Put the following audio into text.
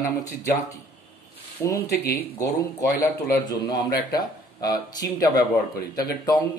নাম হচ্ছে জাঁতি। উনুন থেকে গরম কয়লা তোলার জন্য আমরা একটা চিমটা ব্যবহার করি, তাকে টং।